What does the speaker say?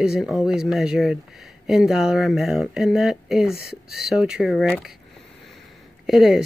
isn't always measured in dollar amount. And that is so true, Rick. It is.